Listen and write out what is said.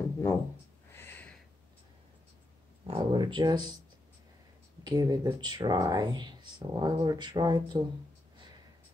No. I will just give it a try. So I will try to